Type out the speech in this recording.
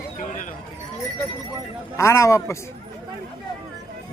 आणा वापस.